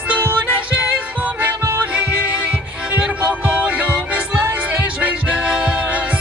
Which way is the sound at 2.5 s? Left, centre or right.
Right.